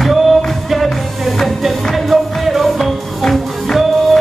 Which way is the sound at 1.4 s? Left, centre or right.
Centre.